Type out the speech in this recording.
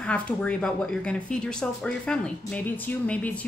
Have to worry about what you're going to feed yourself or your family. Maybe it's you, maybe it's you.